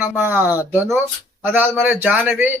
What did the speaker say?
ನಮ್ಮ ಧನು, ಅದಾದ್ಮೇಲೆ ಜಾಹ್ನವಿ.